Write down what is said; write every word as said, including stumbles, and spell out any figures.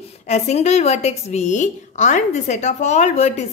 A single vertex V and the set of all vertices.